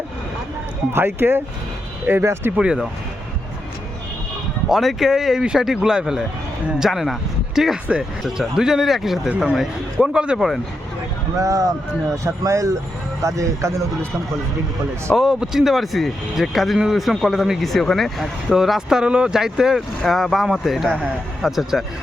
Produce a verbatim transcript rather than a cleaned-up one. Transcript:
ভাইকে এই ব্যাচটি পরিয়ে দাও। অনেকেই এই বিষয়টি গুলায় ফেলে, জানে না। ঠিক আছে, আচ্ছা আচ্ছা, দুজনেরই একই সাথে। তার মানে কোন কলেজে পড়েন? আমরা আহ, সাত মাইল কাজে Kazi Nazrul Islam college, degree college. ও, চিনতে পারছি যে কাজী নজরুল ইসলাম কলেজ, আমি গেছি ওখানে। তো রাস্তার হলো যাইতে আহ, বাম হাতে এটা। হ্যাঁ, হ্যাঁ। আচ্ছা আচ্ছা।